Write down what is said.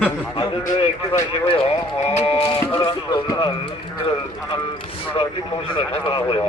안전에 귀가하시고요. 따라할 수 없는 그런 출발기 통신을 자주하고요.